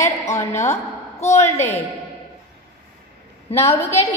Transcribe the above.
On a cold day. Now look at.